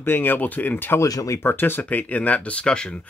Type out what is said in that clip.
Being able to intelligently participate in that discussion.